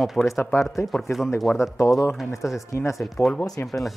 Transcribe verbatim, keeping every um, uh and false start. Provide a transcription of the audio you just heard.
Por esta parte, porque es donde guarda todo en estas esquinas el polvo, siempre en las